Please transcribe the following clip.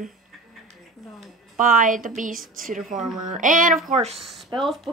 By the Beast Pseudo Farmer. And of course, Bell's Book.